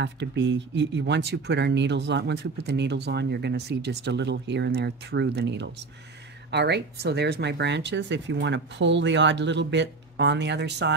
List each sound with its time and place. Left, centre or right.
0.0 s speech: right